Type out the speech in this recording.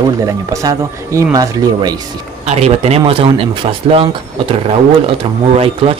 Del año pasado y más Lee Race. Arriba tenemos a un M Fast Long, otro Raúl, otro Murray Clutch.